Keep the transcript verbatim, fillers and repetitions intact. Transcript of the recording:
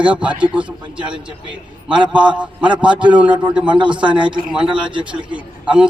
Party కోసం పనిచేయాలని చెప్పి మన పా మన పార్టీలో ఉన్నటువంటి మండల స్థాయి నాయకులకి, మండల అధ్యక్షులకి అందరూ.